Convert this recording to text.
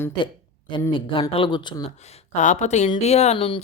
అంతే, ఎన్ని గంటలు కూర్చున్నా. కాకపోతే ఇండియా నుంచి.